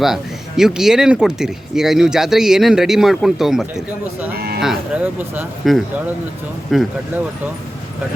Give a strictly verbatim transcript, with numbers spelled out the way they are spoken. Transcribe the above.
ಇವಕ್ಕೆ ಏನೇನು ಕೊಡ್ತೀರಿ? ಈಗ ನೀವು ಜಾತ್ರೆಗೆ ಏನೇನು ರೆಡಿ ಮಾಡ್ಕೊಂಡು ತೊಗೊಂಬರ್ತೀರಿ? ಚಕ್ಕೆ ಬೂಸ, ಹಾಂ. ರವೆ ಬೂಸ, ಹ್ಮ್. ಜೋಳದ ನುಚ್ಚು, ಹ್ಮ್. ಕಡಲೆ ಒಟ್ಟು.